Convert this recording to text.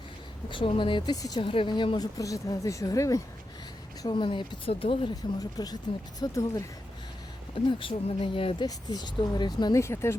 Якщо у мене є 1000 гривень, я можу прожити на 1000 гривень. Якщо у мене є 500 доларів, я можу прожити на 500 доларів. Ну, якщо у мене є 10 тисяч доларів, на них я теж.